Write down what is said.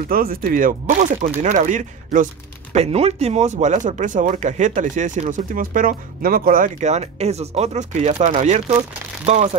Resultados de este video. Vamos a continuar a abrir los penúltimos. Voilà, sorpresa, sabor cajeta. Les iba a decir los últimos, pero no me acordaba que quedaban esos otros que ya estaban abiertos. Vamos a